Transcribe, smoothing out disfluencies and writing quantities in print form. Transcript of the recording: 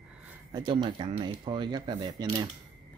Nói chung là cặn này phôi rất là đẹp nha anh em.